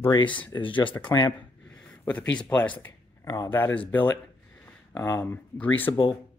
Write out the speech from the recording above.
Brace is just a clamp with a piece of plastic. That is billet, greasable.